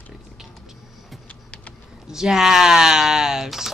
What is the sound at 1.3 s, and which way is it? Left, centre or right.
Vehicle, left.